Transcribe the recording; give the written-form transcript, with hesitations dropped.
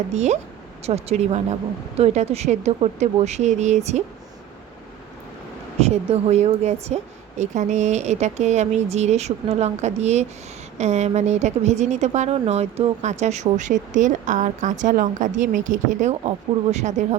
দিয়ে চচ্চড়ি বানাবো। তো এটা তো সেদ্ধ করতে বসিয়ে দিয়েছি, সেদ্ধ হয়েও গেছে। এখানে এটাকে আমি জিরে শুকনো লঙ্কা দিয়ে মানে এটাকে ভেজে নিতে পারো, নয়তো কাঁচা সর্ষের তেল আর কাঁচা লঙ্কা দিয়ে মেখে খেলেও অপূর্ব স্বাদের হবে।